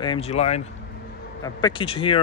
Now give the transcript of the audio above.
AMG line package here.